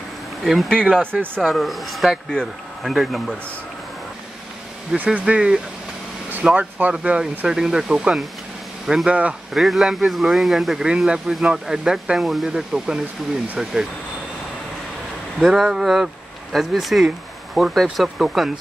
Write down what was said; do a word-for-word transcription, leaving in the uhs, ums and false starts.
Empty glasses are stacked here, hundred numbers. This is the slot for the inserting the token. When the red lamp is glowing and the green lamp is not, at that time only the token is to be inserted. There are, uh, as we see, four types of tokens.